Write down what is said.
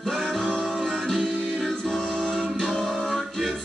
That all I need is one more kiss.